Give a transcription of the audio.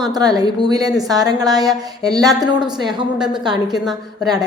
മാത്രമല്ല, ഈ ഭൂമിയിലെ നിസ്സാരങ്ങളായ എല്ലാത്തിനോടും സ്നേഹമുണ്ടെന്ന് കാണിക്കുന്ന ഒരു.